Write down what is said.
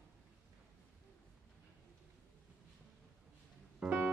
(no speech)